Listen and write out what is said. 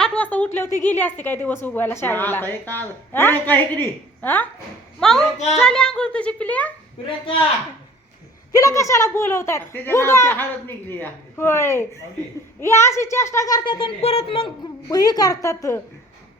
8 वाजता उठल्या होती, गेली असते काय दिवस उगवायला शाळेला? आता एक प्रियंका इकडे. हा माऊ, झाली आंघोळ तुझी पिल्या? प्रियंका. तिला कशाला बोलवतात? उगा. त्याच्या नावाची हळद निघली या. होय, या अशी चेष्टा करतात आणि परत मग हे करतात.